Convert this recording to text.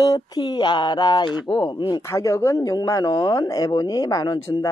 티아라이고, 가격은 6만원, 에보니 만원 준다.